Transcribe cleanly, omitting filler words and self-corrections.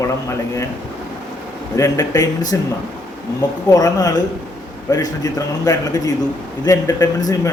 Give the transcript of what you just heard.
അല്ലെങ്കിൽ ഒരു എന്റർടൈൻമെൻറ്റ് സിനിമ. നമുക്ക് കുറേ നാൾ പരീക്ഷണ ചിത്രങ്ങളും കാര്യങ്ങളൊക്കെ ചെയ്തു. ഇത് എന്റർടൈൻമെൻറ്റ് സിനിമയാണ്.